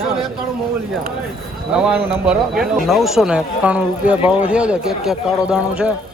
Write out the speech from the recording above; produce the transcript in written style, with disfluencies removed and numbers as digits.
99 number હો. 991 રૂપિયા ભાવ થયા છે. ક્યાંક ક્યાંક કાળો દાણો છે.